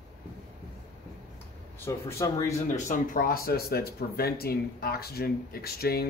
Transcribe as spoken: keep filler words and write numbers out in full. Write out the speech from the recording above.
So for some reason, there's some process that's preventing oxygen exchange.